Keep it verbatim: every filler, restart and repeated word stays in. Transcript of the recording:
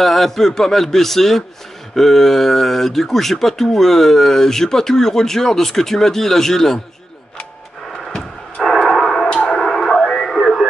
Un peu pas mal baissé. Euh, du coup, j'ai pas tout, euh, j'ai pas tout eu, Roger, de ce que tu m'as dit là, Gilles. Ouais, Q S.